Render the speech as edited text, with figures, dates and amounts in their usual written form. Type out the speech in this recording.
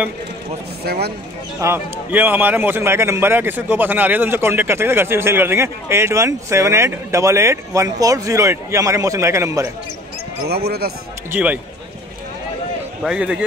7। हाँ, ये हमारे मोहसिन भाई का नंबर है, किसी को पसंद आ रही है तो उनसे कांटेक्ट कर सकते हैं, घर से भी सेल कर देंगे। 8178881408 ये हमारे मोहसिन भाई का नंबर है। होगा पूरा 10। जी भाई। भाई ये देखिए।